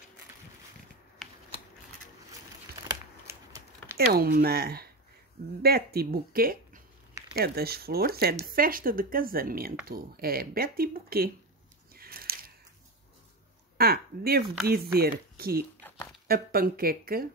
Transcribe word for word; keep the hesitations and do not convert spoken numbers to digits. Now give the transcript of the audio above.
É uma Betty Bouquet, é das flores, é de festa de casamento, é Betty Bouquet. Ah, devo dizer que a panqueca